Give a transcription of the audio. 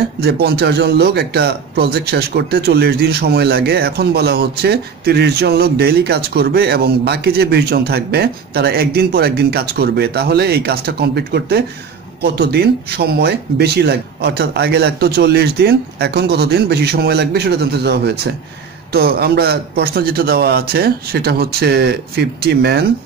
যে 50 জন লোক একটা প্রজেক্ট শেষ করতে 40 দিন সময় লাগে। এখন বলা হচ্ছে 30 জন লোক ডেইলি কাজ করবে এবং বাকি যে 20 জন থাকবে তারা একদিন পর একদিন কাজ করবে। তাহলে এই কাজটা কমপ্লিট করতে কতদিন সময় বেশি লাগবে? অর্থাৎ আগে লাগতো 40 দিন, এখন কতদিন বেশি সময় লাগবে সেটা জানতে চাওয়া হয়েছে। তো আমরা প্রশ্ন যেটা দেওয়া আছে সেটা হচ্ছে 50 ম্যান।